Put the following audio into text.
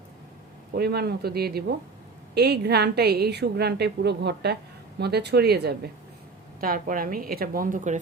পরিমাণ মতো দিয়ে দিব। এই ঘ্রাণটাই, এই সুঘ্রাণটাই পুরো ঘরটার মধ্যে ছড়িয়ে যাবে। তারপর আমি এটা বন্ধ করে।